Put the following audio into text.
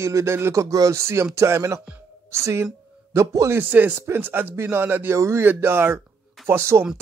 With the little girl same time, you know. Seeing the police say Spence has been under their radar for some